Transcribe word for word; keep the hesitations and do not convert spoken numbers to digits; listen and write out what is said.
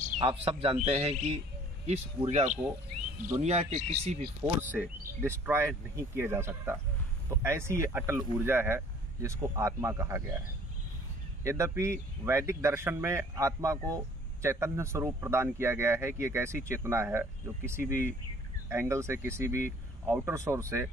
आप सब जानते हैं कि इस ऊर्जा को दुनिया के किसी भी फोर्स से डिस्ट्रॉय नहीं किया जा सकता। तो ऐसी ये अटल ऊर्जा है जिसको आत्मा कहा गया है। यद्यपि वैदिक दर्शन में आत्मा को चैतन्य स्वरूप प्रदान किया गया है कि एक ऐसी चेतना है जो किसी भी एंगल से, किसी भी आउटर सोर्स से।